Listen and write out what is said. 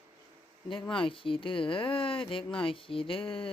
เด็กน้อยขี้ดื้อเอ้ยเด็กน้อยขี้ดื้อ